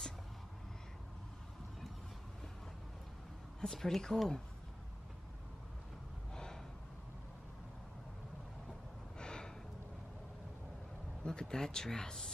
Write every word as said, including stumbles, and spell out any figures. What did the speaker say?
That's pretty cool. Look at that dress.